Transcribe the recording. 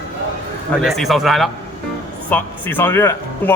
เหลือสี่ซองสุดท้ายแล้ว สี่ซองนี่แหละกูบอก